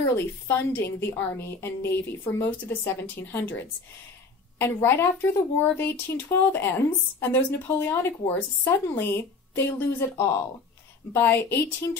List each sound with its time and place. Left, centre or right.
0.0 s a woman's voice: left